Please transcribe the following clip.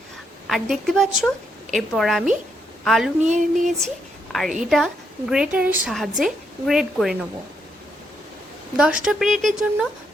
আর দেখতে পাচ্ছ, এরপর আমি আলু নিয়ে নিয়েছি আর এটা গ্রেটারের সাহায্যে গ্রেট করে নেব। 10টা ব্রেডের জন্য।